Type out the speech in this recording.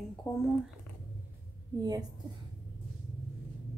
Incómoda. Y esto.